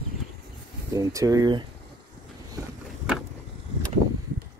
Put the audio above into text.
The interior.